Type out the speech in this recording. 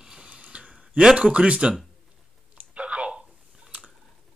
Je tako, Kristjan? Tako.